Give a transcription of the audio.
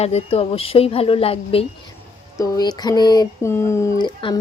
তাদের তো অবশ্যই ভালো লাগবেই। তো এখানে।